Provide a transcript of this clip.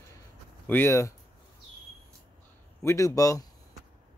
We do both.